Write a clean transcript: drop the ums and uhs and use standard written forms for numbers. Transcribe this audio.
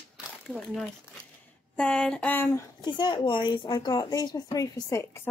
Got nice. Then dessert wise, I got these were 3 for 6.